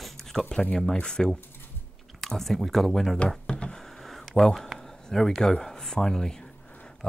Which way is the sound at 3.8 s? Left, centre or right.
Centre.